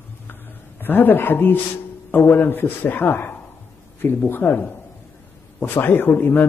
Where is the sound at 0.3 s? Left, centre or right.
Left.